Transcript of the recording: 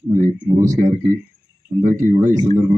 మరి బోస్ గారికి అందరికీ కూడా ఈ సందర్భంగా.